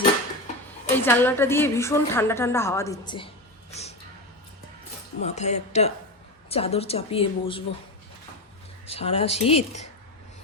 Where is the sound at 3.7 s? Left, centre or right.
Centre.